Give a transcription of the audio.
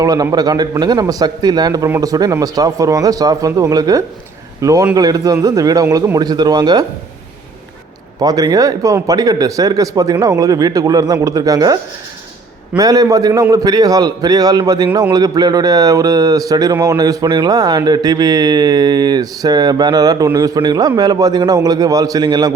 உள்ள நம்பரை கான்டாக்ட் பண்ணுங்கள். நம்ம சக்தி லேண்ட் ப்ரொமோட்டர்ஸோடைய நம்ம ஸ்டாஃப் வருவாங்க. ஸ்டாஃப் வந்து உங்களுக்கு லோன்கள் எடுத்து வந்து இந்த வீடை உங்களுக்கு முடிச்சு தருவாங்க. பார்க்குறீங்க. இப்போ படிக்கட்டு ஸ்டேர்கேஸ் பார்த்தீங்கன்னா உங்களுக்கு வீட்டுக்குள்ளே இருந்தால் கொடுத்துருக்காங்க. மேலேயும் பார்த்தீங்கன்னா உங்களுக்கு பெரிய ஹால். பெரிய ஹால்னு பார்த்தீங்கன்னா உங்களுக்கு பிள்ளைகளுடைய ஒரு ஸ்டடி ரூமாக ஒன்று யூஸ் பண்ணிக்கலாம். And TV banner art ஒன்று யூஸ் பண்ணிக்கலாம். மேலே பார்த்தீங்கன்னா உங்களுக்கு வால் சீலிங் எல்லாம்.